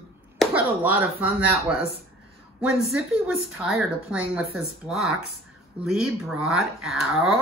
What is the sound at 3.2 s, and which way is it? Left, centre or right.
Speech, centre.